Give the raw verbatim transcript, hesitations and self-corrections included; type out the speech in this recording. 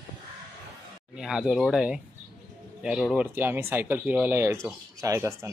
आणि हा जो रोड आहे, या रोडवरती आम्ही सायकल फिरवायला यायचो शाळेत असताना.